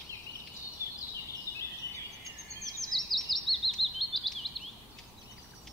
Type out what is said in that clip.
(no speech)